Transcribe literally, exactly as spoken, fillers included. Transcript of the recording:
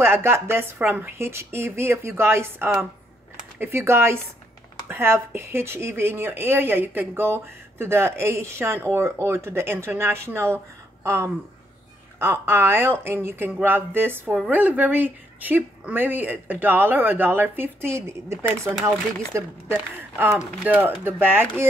I got this from H E B. If you guys um if you guys have H E B in your area, you can go to the Asian or or to the international um uh, aisle, and you can grab this for really very cheap, maybe a dollar or a dollar fifty, depends on how big is the the um the the bag is.